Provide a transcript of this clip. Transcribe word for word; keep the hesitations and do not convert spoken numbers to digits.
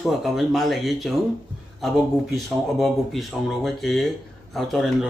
Kabai malai chung abo gupi song abo gupi song rok bai ke abo Chorendra.